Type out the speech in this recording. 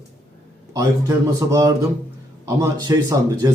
Aykut Elmas'a bağırdım ama şey sandı.